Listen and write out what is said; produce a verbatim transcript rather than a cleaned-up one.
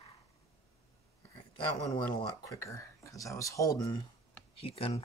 All right, that one went a lot quicker because I was holding heat gun.